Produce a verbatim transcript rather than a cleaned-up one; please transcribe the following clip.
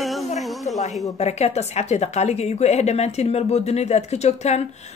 Waraxmatullaahi wabarakaatu. Asxaabteeda qaaliga igu eh, dhammaantiin meelboo dunida aad ka joogtaan.